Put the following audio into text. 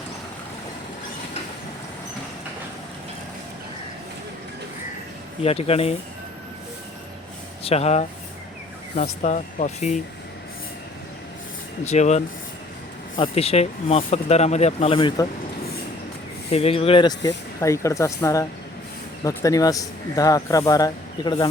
या ठिकाणी चहा, नाश्ता, कॉफी, जेवण अतिशय माफक दरामध्ये आपणाला मिळतं. हे वेगवेगळे रस्ते आहेत. हा इकडचा असणारा भक्तनिवास 10, 11, 12 इकडं जाणार.